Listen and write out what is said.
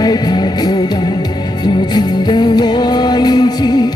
害怕孤单，如今的我已经。